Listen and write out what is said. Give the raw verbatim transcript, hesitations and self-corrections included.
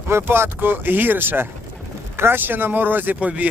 Випадку гірше. Краще на морозі побігати.